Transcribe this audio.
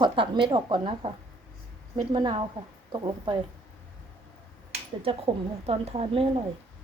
ขอตักเม็ดออกก่อนนะคะ เม็ดมะนาวค่ะ ตกลงไป เดี๋ยวจะขมค่ะตอนทานไม่อร่อย